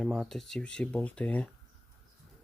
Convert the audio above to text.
Мати ці всі болти.